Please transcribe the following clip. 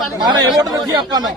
મારે એવોર્ડ નથી આપવાનો.